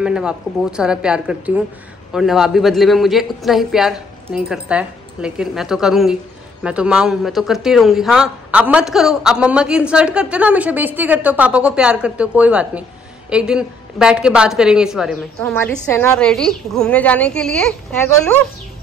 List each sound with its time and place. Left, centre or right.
0.0 s speech: centre